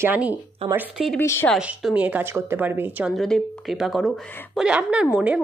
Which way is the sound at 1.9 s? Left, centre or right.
Right.